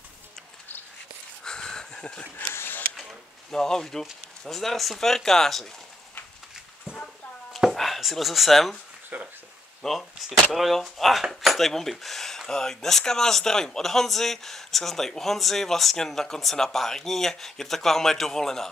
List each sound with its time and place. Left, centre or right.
1.4 s a sound: centre
3.5 s speech: centre
7.7 s speech: centre
9.1 s speech: right
9.8 s speech: centre